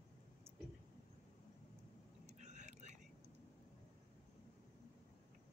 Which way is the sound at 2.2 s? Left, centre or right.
Right.